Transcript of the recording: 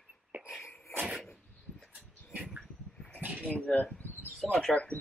Means a semi-truck could.